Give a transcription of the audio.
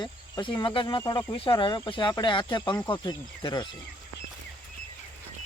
પછી મગજમાં થોડોક વિચાર આવ્યો, પછી આપણે હાથે પંખો ફિટ કર્યો છે.